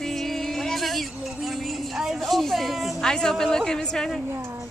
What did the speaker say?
Jeez Louise. Eyes open. Eyes open, look at Miss Reinhardt. Yeah.